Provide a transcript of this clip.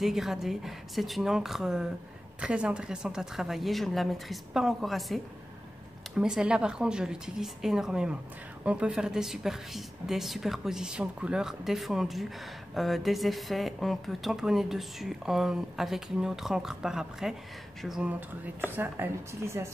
Dégradé. C'est une encre très intéressante à travailler. Je ne la maîtrise pas encore assez. Mais celle-là, par contre, je l'utilise énormément. On peut faire des superpositions de couleurs, des fondus, des effets. On peut tamponner dessus avec une autre encre par après. Je vous montrerai tout ça à l'utilisation.